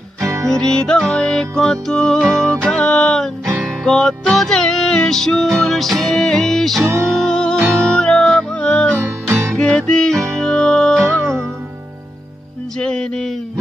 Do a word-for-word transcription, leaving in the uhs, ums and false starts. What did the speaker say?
হৃদয়ে কত গান, কত যে সুর, সেই সুর আমাকে দিও জেনে।